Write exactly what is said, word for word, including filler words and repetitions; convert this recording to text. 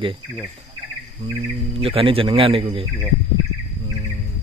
Nggih. Nggih. Hmm, yogane jenengan niku nggih. Nggih. Hmm.